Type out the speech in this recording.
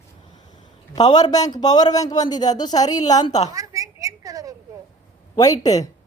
Power bank ಬಂದಿದೆ, ಅದು ಸರಿ ಇಲ್ಲ ಅಂತ. ಪವರ್ ಬ್ಯಾಂಕ್ ಏನ್ ಕಲರ್ ಉಂಟು? ವೈಟ್.